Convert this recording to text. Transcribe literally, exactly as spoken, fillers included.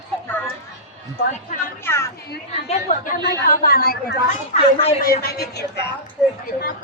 แก้ปวดแก้เมื่อยคอบาอะไร ไม่ค่ะไม่ไม่ไม่ไม่เก็บค่ะ